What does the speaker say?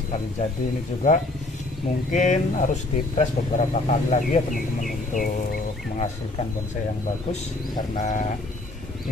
Sekali jadi ini juga mungkin harus dipres beberapa kali lagi ya teman-teman untuk menghasilkan bonsai yang bagus, karena